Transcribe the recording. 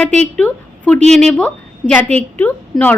একটু ফুটিয়ে নেব যাতে একটু নরম।